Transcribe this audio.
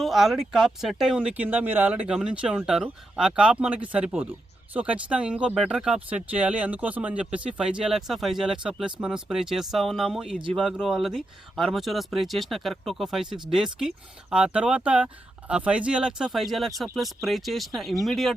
Already cap set అయి ఉంది కింద, మీరు ఆల్రెడీ గమనించే ఉంటారు. ఆ కాప్ మనకి సరిపోదు. సో ఖచ్చితంగా ఇంకో better cap set చేయాలి. అందుకోసం అని చెప్పేసి 5G Alexa, 5G Alexa plus మనం స్ప్రే చేస్తూ ఉన్నాము. ఈ జివాగ్రో వాళ్ళది ఆర్మచూరా స్ప్రే చేసిన కరెక్ట్ ఒక 5-6 డేస్కి. ఆ తర్వాత 5G Alexa, 5G Alexa plus spray చేసిన ఇమ్మీడియట్.